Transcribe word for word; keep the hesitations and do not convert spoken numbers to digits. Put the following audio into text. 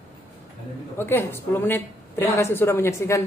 Oke, sepuluh menit. Terima kasih sudah menyaksikan.